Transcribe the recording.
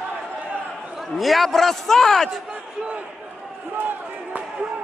Не бросать!